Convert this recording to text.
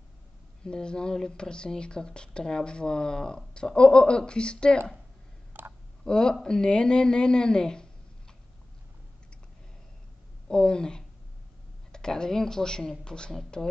Не знам дали прецених както трябва това. О, какви са те? О, не, не, не, не, не. О, не. Така, да видим какво ще ни пусне той.